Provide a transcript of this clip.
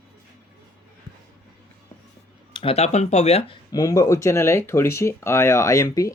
आता आपण पाहूया मुंबई उच्च न्यायालय थोडीशी IMP.